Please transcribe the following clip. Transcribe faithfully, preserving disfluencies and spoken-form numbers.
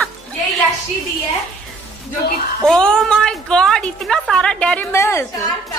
ये यशी दी है जो कि ओ my God, इतना सारा डेयरी मिल्क।